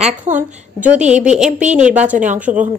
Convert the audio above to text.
এখন যদি বিএনপি নির্বাচনে অংশগ্রহণ